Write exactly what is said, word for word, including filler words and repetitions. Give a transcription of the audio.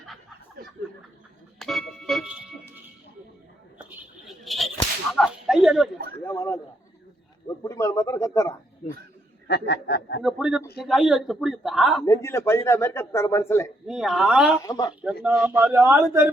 கை எங்க வைக்கிற? இதான் வராதுடா. ஒரு புடிமான மாத்திரம் கத்துறான். இங்க பிடிக்க கை வச்சு பிடிக்கத்தா? நெஞ்சில பயிரா மாதிரி கத்துறாரு மனசுல. நீயா? ஆமா. என்ன மாதிரி ஆளு தெரியுமா?